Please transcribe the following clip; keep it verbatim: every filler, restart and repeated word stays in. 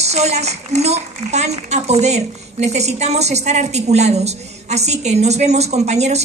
Solas no van a poder. Necesitamos estar articulados. Así que nos vemos, compañeros.